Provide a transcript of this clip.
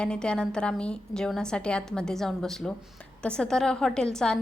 आणि त्यानंतर आम्ही जेवणासाठी आतमध्ये जाऊन बसलो. तसं तर हॉटेलचा.